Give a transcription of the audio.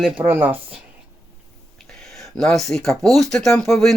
Не про нас. У нас і капусти там повинна.